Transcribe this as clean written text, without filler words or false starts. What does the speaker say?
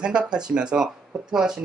생각하시면서 퍼트하시는.